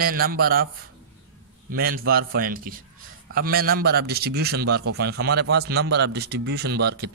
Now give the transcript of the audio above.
Number of main bar find की। अब मैं number of distribution बार को फाइंड, हमारे पास number of distribution बार कितना।